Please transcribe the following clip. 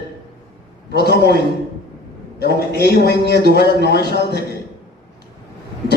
প্রথম উইং এবং এই উইংয়ে 2009 সাল থেকে।